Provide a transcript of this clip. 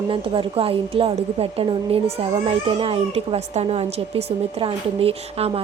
ఉన్నంత వరకు ఆ ఇంట్లో అడుగు పెట్టను, నేను శవమైతేనే ఆ ఇంటికి వస్తాను అని చెప్పి సుమిత్ర అంటుంది. ఆ.